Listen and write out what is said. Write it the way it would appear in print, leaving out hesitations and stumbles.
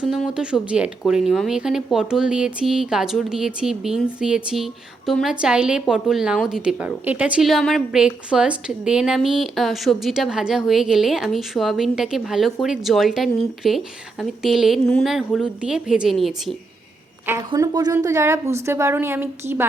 মতো সবজি অ্যাড করে নিও। আমি এখানে পটল দিয়েছি, গাজর দিয়েছি, বিনস দিয়েছি। তোমরা চাইলে পটল নাও দিতে পারো। এটা ছিল আমার ব্রেকফাস্ট। দেন আমি সবজিটা ভাজা হয়ে গেলে আমি সোয়াবিনটাকে ভালো করে জলটা নিংড়ে আমি তেলে নুন আর হলুদ দিয়ে ভেজে নিয়েছি। এখনও পর্যন্ত যারা বুঝতে পারোনি আমি কী